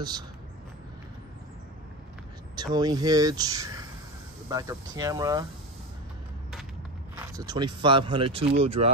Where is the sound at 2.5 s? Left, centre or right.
Centre.